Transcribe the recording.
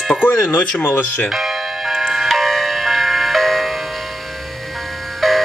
Спокойной ночи, малыши.